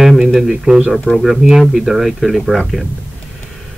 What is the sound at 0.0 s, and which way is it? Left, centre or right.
Speech, centre.